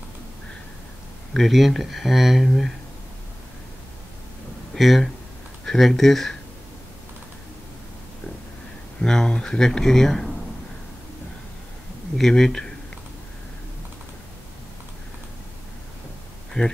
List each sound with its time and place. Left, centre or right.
1.3 s speech: centre
4.7 s speech: centre
9.0 s speech: centre
12.2 s speech: centre
16.6 s speech: centre